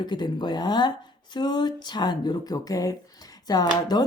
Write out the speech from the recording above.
이렇게 되는 거야. 수찬 요렇게 오케이. 자, 넌.